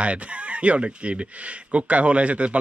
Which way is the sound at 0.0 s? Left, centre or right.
Right.